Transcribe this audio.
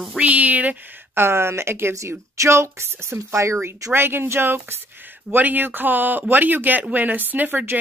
Read. It gives you jokes, some fiery dragon jokes. What do you get when a sniffer